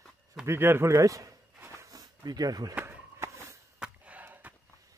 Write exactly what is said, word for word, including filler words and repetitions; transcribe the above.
So be careful guys, be careful.